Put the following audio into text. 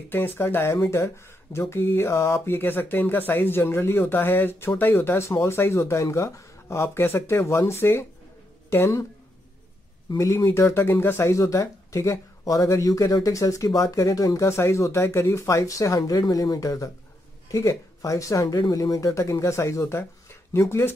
देखते हैं इसका डायमीटर, जो कि आप ये कह सकते हैं इनका साइज जनरली होता है छोटा ही होता है, स्मॉल साइज होता है इनका। आप कह सकते हैं 1 से 10 मिलीमीटर तक इनका साइज होता है, ठीक है। और अगर यूकैरियोटिक सेल्स की बात करें तो इनका साइज होता है करीब 5 से 100 मिलीमीटर तक, ठीक है, 5 से 100 मिलीमीटर तक इनका साइज होता है। न्यूक्लियस।